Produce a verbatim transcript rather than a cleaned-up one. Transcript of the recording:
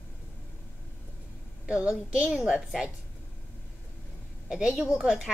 The Lucky Gaming website. And then you will click.